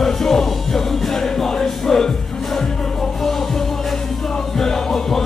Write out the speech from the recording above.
Un jour, je vous traîner par les cheveux. Vous allez me comprendre mon existence, mais la votre.